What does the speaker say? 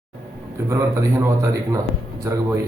ఫిబ్రవరి 15వ తారీఖున జరగబోయే.